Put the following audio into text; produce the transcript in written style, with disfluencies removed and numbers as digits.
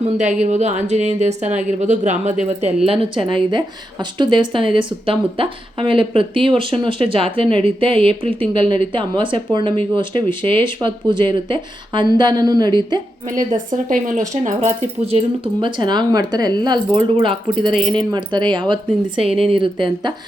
ಮುಂದೆ ಆಗಿರ್ಬೋದು, ಆಂಜನೇಯನ ದೇವಸ್ಥಾನ ಆಗಿರ್ಬೋದು, ಗ್ರಾಮ ದೇವತೆ ಎಲ್ಲನೂ ಚೆನ್ನಾಗಿದೆ. ಅಷ್ಟು ದೇವಸ್ಥಾನ ಇದೆ ಸುತ್ತಮುತ್ತ. ಆಮೇಲೆ ಪ್ರತಿ ವರ್ಷವೂ ಅಷ್ಟೇ ಜಾತ್ರೆ ನಡೆಯುತ್ತೆ, ಏಪ್ರಿಲ್ ತಿಂಗಳಲ್ಲಿ ನಡೆಯುತ್ತೆ. ಅಮಾವಾಸ್ಯೆ ಪೌರ್ಣಮಿಗೂ ಅಷ್ಟೇ ವಿಶೇಷವಾದ ಪೂಜೆ ಇರುತ್ತೆ, ಅನ್ನದಾನನೂ ನಡೆಯುತ್ತೆ. ಆಮೇಲೆ ದಸರಾ ಟೈಮಲ್ಲೂ ಅಷ್ಟೇ ನವರಾತ್ರಿ ಪೂಜೆನೂ ತುಂಬ ಚೆನ್ನಾಗಿ ಮಾಡ್ತಾರೆ. ಎಲ್ಲ ಅಲ್ಲಿ ಬೋರ್ಡ್ಗಳು ಹಾಕ್ಬಿಟ್ಟಿದ್ದಾರೆ, ಏನೇನು ಮಾಡ್ತಾರೆ, ಯಾವತ್ತಿನ ದಿವಸ ಏನೇನು ಇರುತ್ತೆ ಅಂತ.